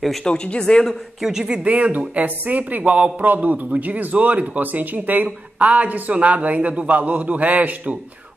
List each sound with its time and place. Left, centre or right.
0.2 s speech: centre
1.2 s speech: centre
1.6 s speech: right